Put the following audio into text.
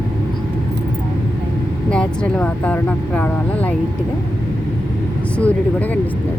Natural వాతావరణం రావడం వల్ల లైట్గా సూర్యుడు కూడా కనిపిస్తున్నాడు.